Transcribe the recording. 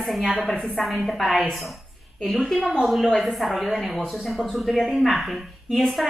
Diseñado precisamente para eso. El último módulo es desarrollo de negocios en consultoría de imagen y es para